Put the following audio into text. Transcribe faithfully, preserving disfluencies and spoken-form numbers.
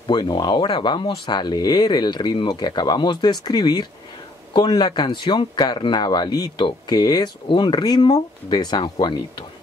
Bueno, ahora vamos a leer el ritmo que acabamos de escribir con la canción Carnavalito, que es un ritmo de San Juanito.